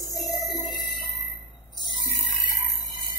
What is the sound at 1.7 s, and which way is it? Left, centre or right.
Music, left.